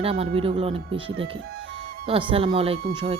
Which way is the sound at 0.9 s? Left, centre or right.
Right.